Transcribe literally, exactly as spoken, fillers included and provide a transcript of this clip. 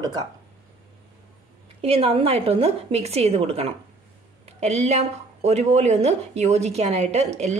കൊടുക്കാം. ഇനി നന്നായിട്ടൊന്ന് മിക്സ് ചെയ്ത് കൊടുക്കണം. എല്ലാം ഒരുപോലെ ഒന്ന് യോജിക്കാനായിട്ട്.